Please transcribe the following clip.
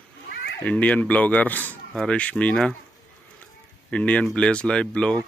Indian bloggers Harish Meena, Indian village life blog.